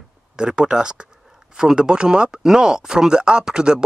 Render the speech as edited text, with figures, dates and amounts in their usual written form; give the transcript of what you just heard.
The reporter asked, from the bottom up? No, from the up to the